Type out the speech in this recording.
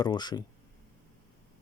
Хороший.